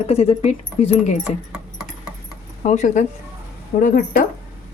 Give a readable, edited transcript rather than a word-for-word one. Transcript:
ह्याचं पीठ भिजून घ्यायचं आहे. पाहू शकतात, एवढं घट्ट.